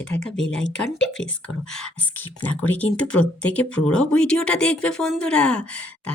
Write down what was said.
থাকা বেল আইকনটি প্রেস করো। আর স্কিপ না করে কিন্তু প্রত্যেকে পুরো ভিডিওটা দেখবে বন্ধুরা।